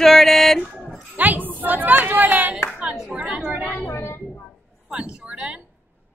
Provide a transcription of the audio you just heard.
Jordan. Nice. Let's go, Jordan. Come on, Jordan. Come on, Jordan.